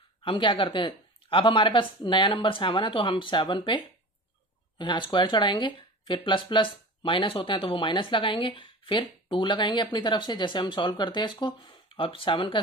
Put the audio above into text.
हम क्या करते हैं, अब हमारे पास नया नंबर 7 है तो हम 7 पे यहाँ स्क्वायर चढ़ाएंगे, फिर plus plus minus होते हैं तो वो माइनस लगाएंगे, फिर 2 लगाएंगे अपनी तरफ से, जैसे हम सॉल्व करते हैं इसको। और 7 का।